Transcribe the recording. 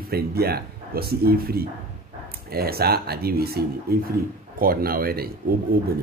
Different bi a wɔsi ɛmfiri saa adeɛ wei sei mu, ɛmfiri chord na wɔyɛ dɛn wɔbɔ no.